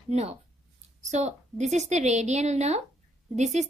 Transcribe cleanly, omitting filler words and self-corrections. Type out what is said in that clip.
nerve. So this is the radial nerve, this is